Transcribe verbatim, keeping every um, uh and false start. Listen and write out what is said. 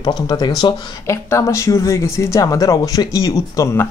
প্রথমটা থেকে। সো একটা আমরা শিওর হয়ে গেছি যে আমাদের অবশ্যই ই উত্তর না।